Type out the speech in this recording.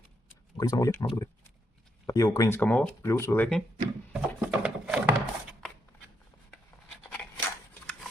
Українська мова є, мала бути. Є українська мова, плюс великий.